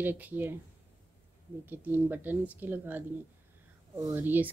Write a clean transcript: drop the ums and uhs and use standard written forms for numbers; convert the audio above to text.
रखी है। देखिए 3 बटन इसके लगा दिए और ये।